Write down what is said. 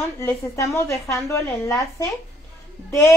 Les estamos dejando el enlace de